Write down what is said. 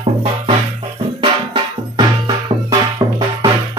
(no speech)